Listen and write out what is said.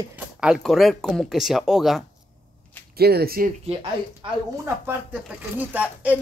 Al correr como que se ahoga, quiere decir que hay alguna parte pequeñita en